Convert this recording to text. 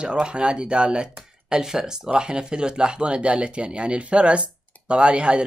أروح أنادي دالة ال first وراح ينفذ له. تلاحظون الدالتين، يعني ال first طبعا لي هذه.